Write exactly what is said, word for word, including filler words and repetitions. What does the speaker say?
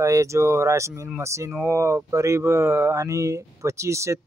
ये जो rice mill machine वो करीब यानी पच्चीस से।